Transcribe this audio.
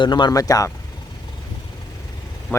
น้ำมันมาจาก